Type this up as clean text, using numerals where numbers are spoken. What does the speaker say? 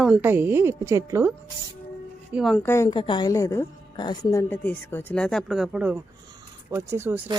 ఉంటాయి ఇప్పుడు చెట్లు. ఈ వంకాయ ఇంకా కాయలేదు, కాసిందంటే తీసుకోవచ్చు, లేకపోతే అప్పటికప్పుడు వచ్చి చూసి.